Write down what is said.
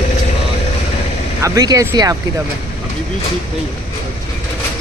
अभी कैसी है आपकी तबीयत? अभी भी ठीक नहीं है।